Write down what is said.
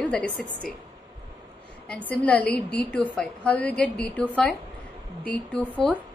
That is 60. And similarly D25. How will you get D25? D24.